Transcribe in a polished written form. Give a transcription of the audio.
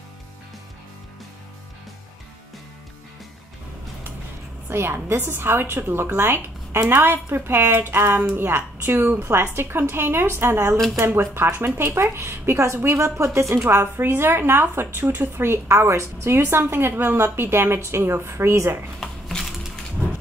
So yeah, this is how it should look like. And now I've prepared two plastic containers and I lined them with parchment paper because we will put this into our freezer now for 2 to 3 hours. So use something that will not be damaged in your freezer.